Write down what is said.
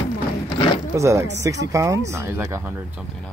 What's that, like 60 pounds? No, he's like 100 something now.